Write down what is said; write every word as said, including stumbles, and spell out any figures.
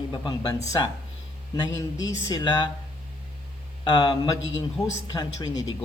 Iba pang bansa na hindi sila uh, magiging host country ni Digong.